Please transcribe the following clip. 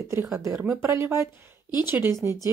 Триходермы проливать и через неделю.